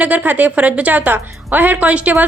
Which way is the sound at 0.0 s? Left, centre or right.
Right.